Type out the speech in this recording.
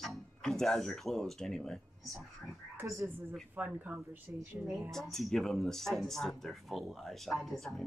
Because the eyes are closed anyway. Is our forever house. Because this is a fun conversation. To give them the sense that they're full eye sockets.